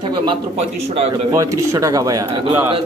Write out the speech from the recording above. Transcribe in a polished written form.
থাকবে মাত্র 3500 টাকা করে। 3500 টাকা ভাইয়া এগুলা।